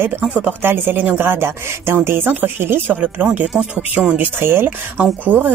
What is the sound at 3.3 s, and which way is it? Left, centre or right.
Speech, right.